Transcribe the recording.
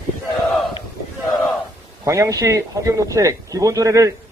광양시 환경정책 기본조례를